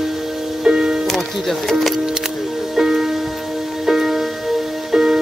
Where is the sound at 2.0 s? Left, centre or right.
Centre.